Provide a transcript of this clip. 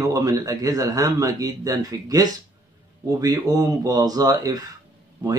هو من الأجهزة الهامة جدا في الجسم، وبيقوم بوظائف مهمة.